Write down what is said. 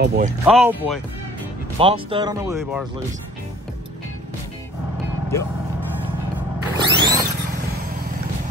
Oh boy. Oh boy. Ball stud on the wheelie bar's loose. Yep.